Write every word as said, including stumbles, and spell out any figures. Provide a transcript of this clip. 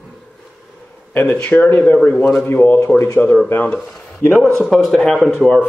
And the charity of every one of you all toward each other aboundeth. You know what's supposed to happen to our